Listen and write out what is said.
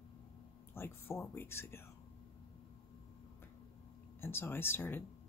like 4 weeks ago. And so I started